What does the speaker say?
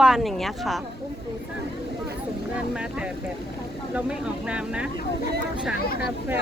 วันอย่างเงี้ยค่ะ ส่งเงินมาแต่แบบเราไม่ออกนามนะ สั่งกาแฟ